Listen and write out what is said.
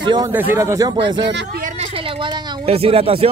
Deshidratación puede ser. Las piernas se le aguadan a uno. Deshidratación.